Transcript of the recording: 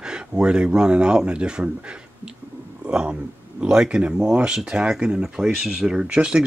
Where they running out in a different lichen and moss attacking in the places that are just